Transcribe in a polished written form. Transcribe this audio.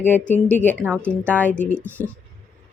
ತಿಂಡಿಗೆ ನಾವು ತಿಂತಾ ಇದ್ದೀವಿ.